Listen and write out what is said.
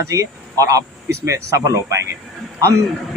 चाहिए और आप इसमें सफल हो पाएंगे। हम।